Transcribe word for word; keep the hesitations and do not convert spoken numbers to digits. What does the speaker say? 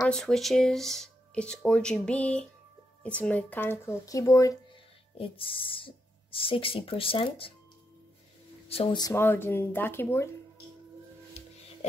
Switches, it's R G B, it's a mechanical keyboard, it's sixty percent, so it's smaller than that keyboard.